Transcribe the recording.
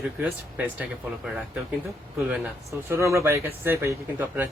Request, পেজটাকে follow করে রাখতেও কিন্তু ভুলবেন না। সো চলুন আমরা ভাইয়ের কাছে যাই। ভাইয়াকে কিন্তু আপনারা